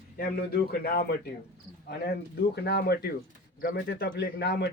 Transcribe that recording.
એમનું દુઃખ ના મટ્યું અને દુઃખ ના મટ્યું, ગમે તે તકલીફ ના મટી.